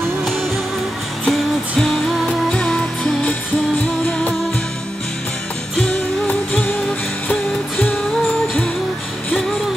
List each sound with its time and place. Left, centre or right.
1.2 s music: centre
5.8 s music: centre